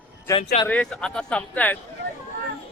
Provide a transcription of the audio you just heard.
ज्यांच्या रेस आता संपतायत.